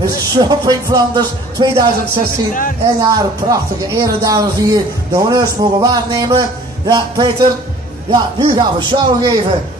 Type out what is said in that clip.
Shopping Flanders 2016 en haar prachtige eredames die hier de honneurs mogen waarnemen. Ja, Peter, ja, nu gaan we show geven.